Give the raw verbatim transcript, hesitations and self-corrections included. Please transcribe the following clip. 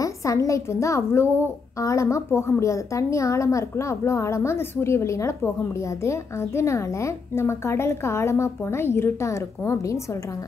Sunlight வந்து அவ்வளோ ஆழமாக போக முடியாது. தண்ணி ஆழமாக இருக்குல்ல, அவ்வளோ ஆழமாக அந்த சூரிய ஒளியினால் போக முடியாது. அதனால நம்ம கடலுக்கு ஆழமாக போனால் இருட்டாக இருக்கும் அப்படின்னு சொல்கிறாங்க.